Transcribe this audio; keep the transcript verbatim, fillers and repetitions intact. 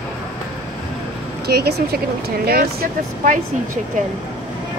Can we get some chicken tenders? Yeah, let's get the spicy chicken.